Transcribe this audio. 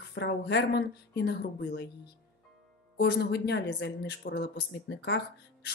Фрау Герман і нагрубила їй. Кожного дня Лізель нишпорила по смітниках.